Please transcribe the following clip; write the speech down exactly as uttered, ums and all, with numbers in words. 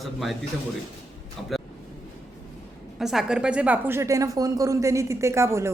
माहिती समोर येईल आपल्या. मग साखरप्याचे बापू शेटेंना फोन करून त्यांनी तिथे का बोलवलं?